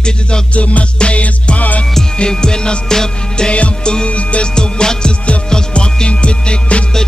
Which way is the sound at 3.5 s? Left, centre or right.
Left.